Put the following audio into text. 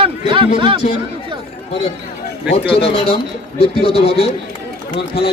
তুলে দিচ্ছেন মানে অর্চনা ম্যাডাম ব্যক্তিগতভাবে ওনার খেলা।